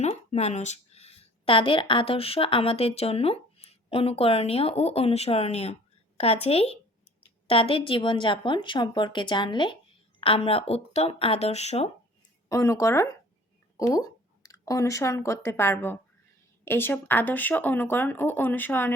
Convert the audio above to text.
মানুষ। তাদের আদর্শ আমাদের জন্য অনুকরণীয় ও অনুসরণীয়। কাজেই তাদের জীবনযাপন সম্পর্কে জানলে আমরা উত্তম আদর্শ অনুকরণ ও অনুসরণ করতে পারব। এইসব আদর্শ অনুকরণ ও অনুসরণের।